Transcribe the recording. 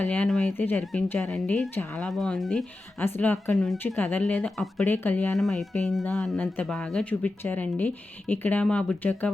కళ్యాణం అయితే జరిపించారండి. చాలా బాగుంది. అసలు అక్కడ నుంచి కదలలేదు, అప్పుడే కళ్యాణం అయిపోయిందా అన్నంత బాగా చూపించారండి. ఇక్కడ మా బుజ్జక్క.